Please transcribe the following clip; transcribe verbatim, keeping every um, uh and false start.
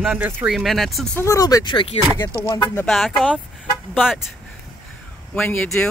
In under three minutes. It's a little bit trickier to get the ones in the back off, but when you do,